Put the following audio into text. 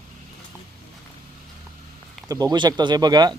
तर बघू शकता, हे बघा.